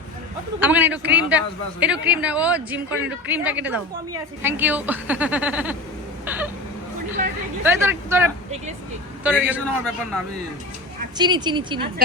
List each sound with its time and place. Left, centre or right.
0.6 s a woman's voice: centre
6.2 s a sound: centre
7.6 s a woman's voice: centre
11.2 s speech: centre